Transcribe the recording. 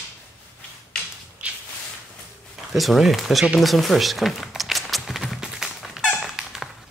This one right here. Let's open this one first. Come.